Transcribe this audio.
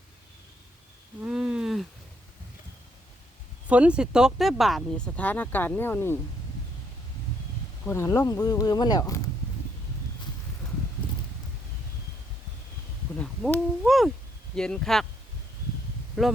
ฝนสิตกได้บาทนี่สถานการณ์แนวนี้ พุ่นน่ะลมวือวือมาแล้ว พุ่นน่ะโอ้ยเย็นคัก ลม